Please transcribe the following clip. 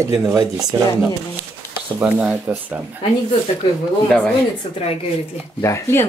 Медленно води, все равно. Медленно. Чтобы она это самое. Анекдот такой был. Он звонит с утра и говорит: Да. Лен,